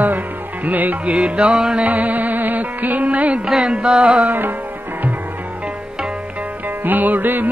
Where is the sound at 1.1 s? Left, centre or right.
Right.